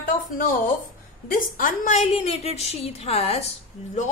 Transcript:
Of nerve, this unmyelinated sheath has